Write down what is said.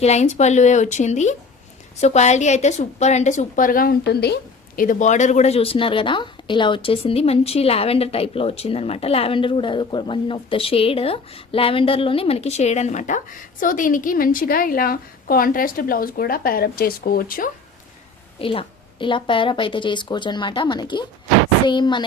Lines పళ్ళువే వచ్చింది. So quality అయితే super అంటే సూపర్గా ఉంటుంది. ఇది బార్డర్ కూడా చూస్తున్నారు కదా, ఇలా వచ్చేసింది. మంచి లావెండర్ టైప్లో వచ్చింది అనమాట. లావెండర్ కూడా one of the shade, లావెండర్లోనే మనకి షేడ్ అనమాట. సో దీనికి మంచిగా ఇలా కాంట్రాస్ట్ బ్లౌజ్ కూడా పేరప్ చేసుకోవచ్చు. ఇలా ఇలా పేరప్ అయితే చేసుకోవచ్చు అనమాట. మనకి సేమ్.